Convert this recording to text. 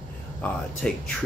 Take trips.